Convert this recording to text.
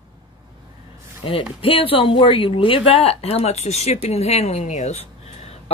And it depends on where you live at, how much the shipping and handling is.